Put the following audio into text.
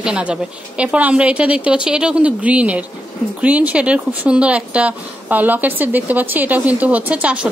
কেনা যাবে। এরপর আমরা এটা দেখতে পাচ্ছি, এটাও কিন্তু গ্রিন শেডের খুব সুন্দর একটা লকেট সেট দেখতে পাচ্ছি। এটাও কিন্তু হচ্ছে 400।